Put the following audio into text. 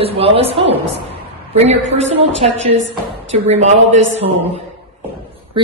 As well as homes. Bring your personal touches to remodel this home.